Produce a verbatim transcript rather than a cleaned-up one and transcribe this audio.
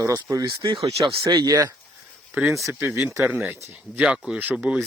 Розповісти, хоча все є, в принципі, в інтернеті. Дякую, що були.